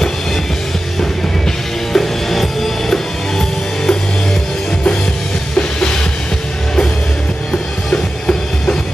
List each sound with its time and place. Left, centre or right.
1.9 s music: centre
5.6 s music: centre
7.9 s music: left